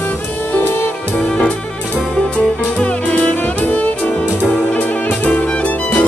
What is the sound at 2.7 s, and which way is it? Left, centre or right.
Music, left.